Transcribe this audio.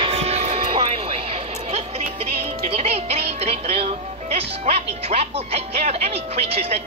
Finally. This scrappy trap will take care of any creatures that